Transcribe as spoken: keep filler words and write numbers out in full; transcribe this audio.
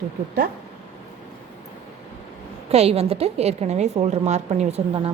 தூக்கி விட்டா கை வந்துட்டு ஏற்கனவே ஷோல்டர் மார்க் பண்ணி வச்சுருந்தோம்.